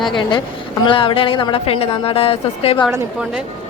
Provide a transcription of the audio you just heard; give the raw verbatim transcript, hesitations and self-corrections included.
ഒക്കെ ഉണ്ട്. നമ്മൾ അവിടെ ആണെങ്കിൽ നമ്മുടെ ഫ്രണ്ട്, നമ്മുടെ സബ്സ്ക്രൈബ് അവിടെ നിൽപ്പുണ്ട്.